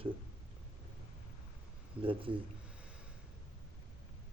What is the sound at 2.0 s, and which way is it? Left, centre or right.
Speech, centre.